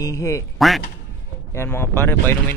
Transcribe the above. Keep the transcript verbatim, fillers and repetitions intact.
Ihi. Yan mga pare, painumin.